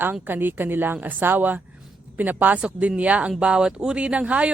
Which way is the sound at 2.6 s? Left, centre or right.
Right.